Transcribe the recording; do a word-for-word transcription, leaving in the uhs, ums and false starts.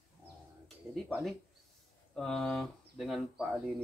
Nah, jadi Pak Ali, eh, dengan Pak Ali ini.